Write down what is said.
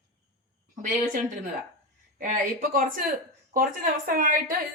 ഉപയോഗിച്ചുകൊണ്ടിരുന്നതാണ്. ഇപ്പൊ കുറച്ച് ദിവസമായിട്ട്.